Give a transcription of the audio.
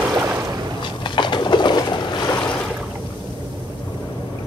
(no speech)